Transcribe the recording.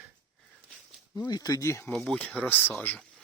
Ну і тоді, мабуть, розсажу.